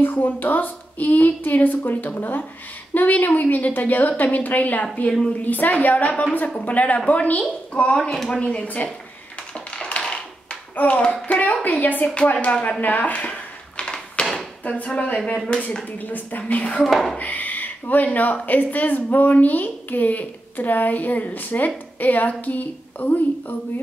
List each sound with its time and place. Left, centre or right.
0.0 s a woman's voice: left
8.0 s speech: centre
8.4 s a woman's voice: left
9.8 s tap: left
10.8 s a woman's voice: left
12.1 s a woman's voice: left
12.8 s a sound: left
14.7 s a woman's voice: left
16.0 s speech: left
16.9 s speech: centre
17.2 s speech: left